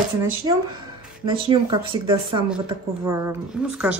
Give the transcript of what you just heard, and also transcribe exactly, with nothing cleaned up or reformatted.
Давайте начнем. Начнем, как всегда, с самого такого, ну, скажем,